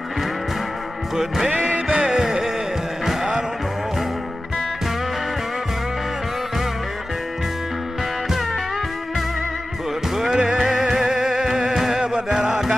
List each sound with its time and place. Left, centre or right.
1.5 s music: right
1.9 s music: right
10.3 s music: right